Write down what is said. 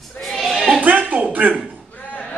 O preto ou o branco?